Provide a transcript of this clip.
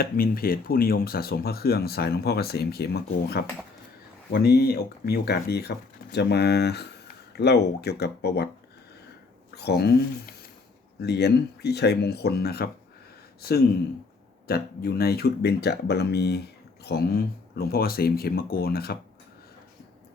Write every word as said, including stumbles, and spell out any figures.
ดมินเพจผู้นิยมสะสมพระเครื่องสายหลวงพ่อเกษมเขมโกครับ วันนี้มีโอกาสดีครับ จะมา เล่าเกี่ยวกับประวัติ ของ เหรียญพิชัยมงคลนะครับ ซึ่งจัดอยู่ในชุดเบญจบารมีของหลวงพ่อเกษมเขมโกนะครับ